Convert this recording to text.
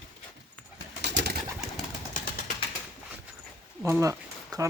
Valla kar.